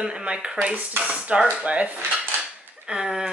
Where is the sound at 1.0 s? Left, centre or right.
Right.